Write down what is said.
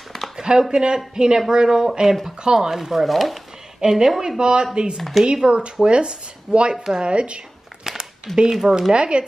Coconut peanut brittle and pecan brittle. And then we bought these Beaver Twist white fudge, Beaver Nuggets.